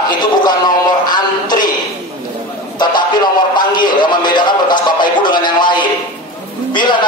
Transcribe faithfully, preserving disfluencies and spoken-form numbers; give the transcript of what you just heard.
Itu bukan nomor antri, tetapi nomor panggil yang membedakan berkas Bapak Ibu dengan yang lain. Bila